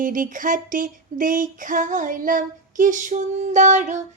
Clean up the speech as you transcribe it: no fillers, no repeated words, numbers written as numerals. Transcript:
ঘাটে দেখাইলাম কি সুন্দর।